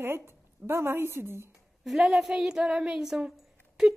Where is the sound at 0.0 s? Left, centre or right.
Right.